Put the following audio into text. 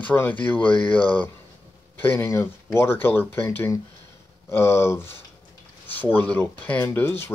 In front of you a painting of watercolor painting of four little pandas.